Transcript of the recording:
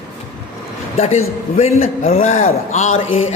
That is WinRAR, R-A-R.